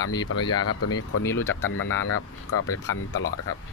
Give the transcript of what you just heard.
ามีภรรยาครับตัวนี้คนนี้รู้จักกันมานานครับก็ไปพันตลอดครับ